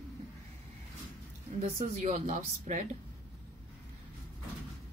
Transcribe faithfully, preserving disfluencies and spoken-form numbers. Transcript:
This is your love spread.